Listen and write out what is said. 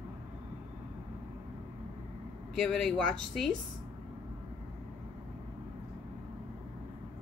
Give it a watch cease.